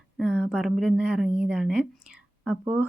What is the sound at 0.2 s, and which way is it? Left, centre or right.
A woman's voice, centre.